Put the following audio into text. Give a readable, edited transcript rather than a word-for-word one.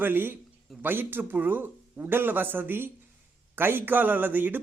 வலி, வயிற்றுப்புழு, உடல் வசதி, கை கால் அல்லது இடுப்பு.